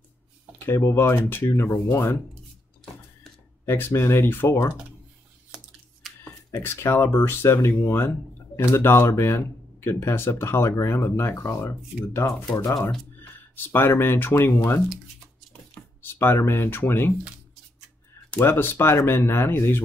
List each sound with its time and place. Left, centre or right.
0.7 s speech: left
3.6 s speech: left
6.0 s a sound: centre
6.5 s speech: left
16.0 s speech: left
18.4 s speech: left